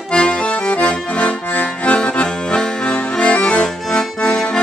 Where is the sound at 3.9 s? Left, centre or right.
Centre.